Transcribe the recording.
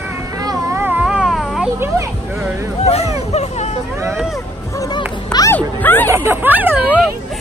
How you doing? Good, how are you? What's up, guys? Hi! Hi! Hello!